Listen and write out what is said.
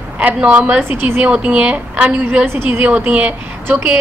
Abnormal सी चीज़ें होती हैं, अनयूजुअल सी चीज़ें होती हैं जो कि।